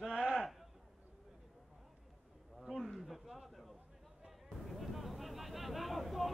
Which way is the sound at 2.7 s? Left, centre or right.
Centre.